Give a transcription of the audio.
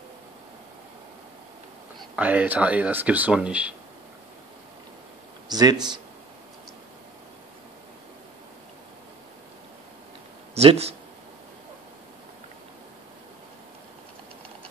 Alter, ey, das gibt's doch nicht. Sitz. Sitz.